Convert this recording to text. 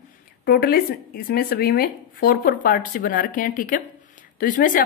Total इसमें सभी में 4-4 पार्ट्स ही बना रखे हैं, ठीक है। तो इसमें से।